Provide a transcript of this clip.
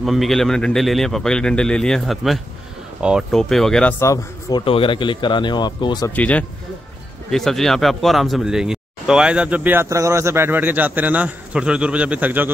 Mummy के लिए मैंने डंडे ले लिए, पापा के लिए डंडे ले लिए हाथ में, और टोपे वगैरह सब, फोटो वगैरह क्लिक कराने हो आपको, वो सब चीज़ें, ये सब चीज़ें यहाँ पे आपको आराम से मिल जाएंगी। तो गाइस आप जब भी यात्रा करो ऐसे बैठ बैठ के जाते रहना, थोड़ी थोड़ी दूर पे जब भी थक जाओ।